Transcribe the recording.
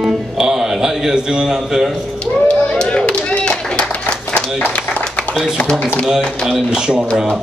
All right, how you guys doing out there? Thanks for coming tonight. My name is Sean Raupp.